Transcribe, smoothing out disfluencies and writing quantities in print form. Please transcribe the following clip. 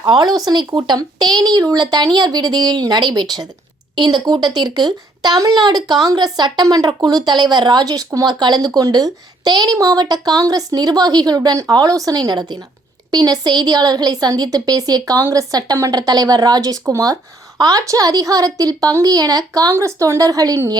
ஆலோசனை கூட்டம் தேனியில் உள்ள தனியார் விடுதியில் நடைபெற்றது. இந்த கூட்டத்திற்கு தமிழ்நாடு காங்கிரஸ் சட்டமன்ற குழு தலைவர் ராஜேஷ்குமார் கலந்து கொண்டு தேனி மாவட்ட காங்கிரஸ் நிர்வாகிகளுடன் ஆலோசனை நடத்தினார். பின்னர் செய்தியாளர்களை சந்தித்து பேசிய காங்கிரஸ் சட்டமன்ற தலைவர் ராஜேஷ்குமார், ஆட்சி அதிகாரத்தில் பங்கு என காங்கிரஸ் தொண்டர்களின்